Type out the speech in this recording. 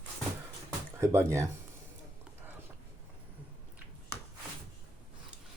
Chyba nie.